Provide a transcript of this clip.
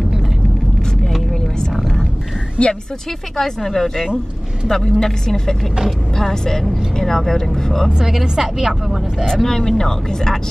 No. Yeah, you really missed out there. Yeah, we saw two fit guys in the building that we've never seen a fit person in our building before. So we're going to set me up with one of them. No, we're not, because actually.